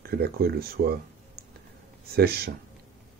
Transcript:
Que la colle soit sèche.